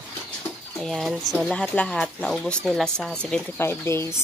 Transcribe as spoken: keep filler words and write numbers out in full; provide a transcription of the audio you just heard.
Ayan, so lahat-lahat naubos nila sa seventy-five days.